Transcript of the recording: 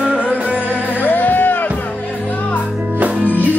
You.